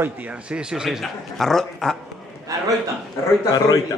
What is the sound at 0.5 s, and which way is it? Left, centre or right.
Mantra, centre.